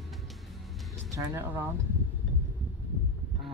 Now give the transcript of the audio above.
Just turn it around.